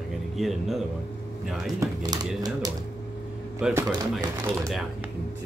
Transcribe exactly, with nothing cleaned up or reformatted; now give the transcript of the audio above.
Gonna get another one. No, you're not gonna get another one. But of course, I'm not gonna pull it out. You can.